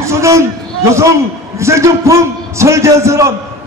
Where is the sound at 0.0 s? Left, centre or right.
Right.